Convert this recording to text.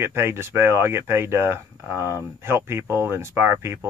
Get paid to spell. I get paid to help people, inspire people.